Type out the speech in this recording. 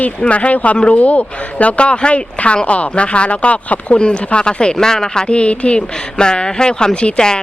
มาให้ความรู้ แล้วก็ให้ทางออกนะคะ แล้วก็ขอบคุณสภาเกษตรมากนะคะที่มาให้ความชี้แจง